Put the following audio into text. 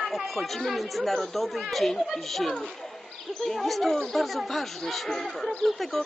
Obchodzimy Międzynarodowy Dzień Ziemi. Jest to bardzo ważne święto, dlatego